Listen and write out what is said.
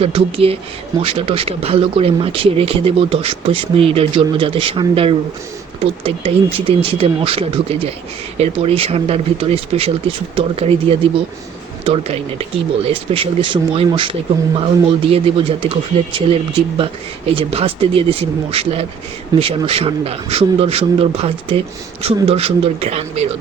ঢুকিয়ে মশলা টশলা ভালো করে মাখিয়ে রেখে দেবো 10-20 মিনিটের জন্য, যাতে সান্ডার প্রত্যেকটা ইঞ্চিতে ইঞ্চিতে মশলা ঢুকে যায়। এরপর এই সান্ডার ভিতরে স্পেশাল কিছু তরকারি দিয়ে দিব, তরকারি না এটা কী বলে, স্পেশাল কিছু ময় মশলা এবং মালমল দিয়ে দেবো, যাতে কফিলের ছেলের জিব্বা এই যে ভাজতে দিয়ে দিছি মশলার মিশানো সান্ডা, সুন্দর সুন্দর ভাজতে সুন্দর সুন্দর ঘ্রাণ বেরোবে।